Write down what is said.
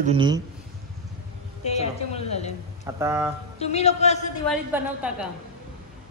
तुम्ही. ते याच्यामुळे झाले. आता तुम्ही लोक असं दिवाळीत बनवता का?